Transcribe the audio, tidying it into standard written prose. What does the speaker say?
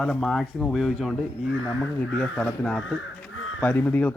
Maximum ഉപയോഗിച്ചുകൊണ്ട് ഈ നമുക്ക് കിട്ടിയ സ്ഥലത്തിനകത്ത് പരിമിതികൾ.